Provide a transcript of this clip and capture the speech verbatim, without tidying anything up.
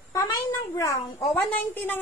Pamain ng brown. O, one ninety na.